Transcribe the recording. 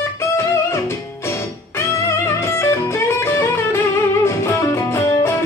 (no speech)